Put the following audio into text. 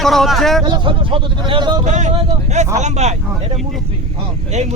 করা হচ্ছে। সালাম ভাই, এটা মুরব্বি। এই।